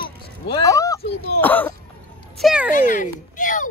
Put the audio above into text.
What? Oh. 2 balls. Terry.